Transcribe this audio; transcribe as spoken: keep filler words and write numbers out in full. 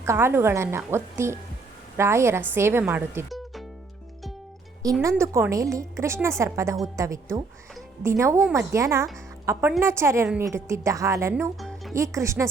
ಕಾಲುಗಳನ್ನು ಒತ್ತಿ ರಾಯರ ಸೇವೆ ಮಾಡುತ್ತಿದ್ದರು. ಇನ್ನೊಂದು ಕೋಣೆಯಲ್ಲಿ ಕೃಷ್ಣ ಸರ್ಪದ ಹುತ್ತವಿತ್ತು. ದಿನವೂ ಮಧ್ಯಾಹ್ನ ಅಪ್ಪಣ್ಣಾಚಾರ್ಯರು ನೀಡುತ್ತಿದ್ದ ಹಾಲನ್ನು ಈ ಕೃಷ್ಣ.